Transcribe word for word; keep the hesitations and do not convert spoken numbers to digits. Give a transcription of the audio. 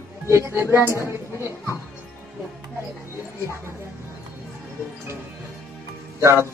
जाड़ा।